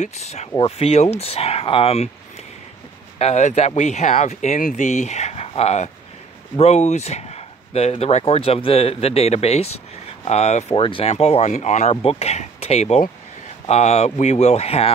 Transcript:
Or fields that we have in the rows, the records of the database. For example, on our book table, we will have